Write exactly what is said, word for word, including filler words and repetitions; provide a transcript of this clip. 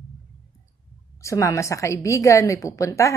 Sumama sa kaibigan, may pupuntahan.